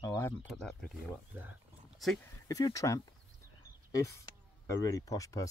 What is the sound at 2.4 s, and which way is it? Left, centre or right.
Speech, centre.